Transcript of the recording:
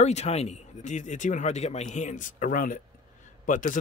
Very tiny. It's even hard to get my hands around it. But there's